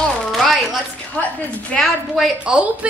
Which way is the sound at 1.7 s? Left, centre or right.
Centre.